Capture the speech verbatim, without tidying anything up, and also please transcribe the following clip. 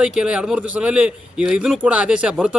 ಕೆಲ ಎರಡು ಮೂರು ದಿವಸದಲ್ಲಿ ಇದನ್ನು ಕೂಡ ಆದೇಶ ಬರ್ತದೆ.